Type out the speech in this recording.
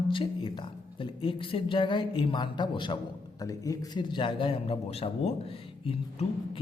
হচ্ছে এটা। তাহলে এক্সের জায়গায় এই মানটা বসাবো। তাহলে এক্সের জায়গায় আমরা বসাবো ইন্টু।